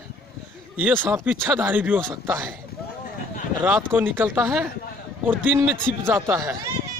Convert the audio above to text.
ये सांप इच्छाधारी भी हो सकता है, रात को निकलता है और दिन में छिप जाता है।